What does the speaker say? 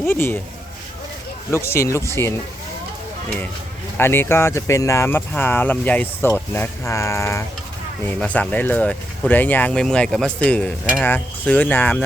ดี ลูกชิ้นลูกชิ้น นี่ อันนี้ก็จะเป็นน้ำมะพร้าวลำไยสดนะคะ นี่มาสั่งได้เลยผู้ใดยางเมื่อยๆก็มาซื้อนะคะ ซื้อน้ำนะ